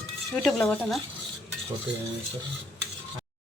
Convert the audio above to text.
యూట్యూబ్లో కొట్టనా? కొట్టి ఏం చేస్తారు?